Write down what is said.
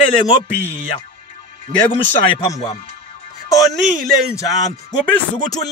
Ngobhiya ngeke umshaye phambi kwami. Onile injalo kubiza ukuthi.